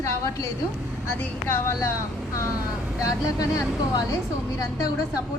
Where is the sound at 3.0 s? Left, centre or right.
Left.